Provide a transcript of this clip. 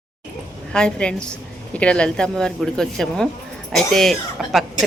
Hi friends, ఇక్కడ లలిత అమ్మవారి గుడికి వచ్చాము. అయితే ఆ పక్కనే.